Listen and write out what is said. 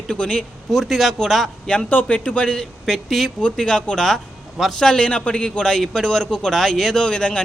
పెట్టుకుని పూర్తిగా కూడా ఎంతో పెట్టుబడి పెట్టి పూర్తిగా కూడా వర్షాలు లేనప్పటికీ కూడా ఇప్పటి వరకు కూడా ఏదో విధంగా.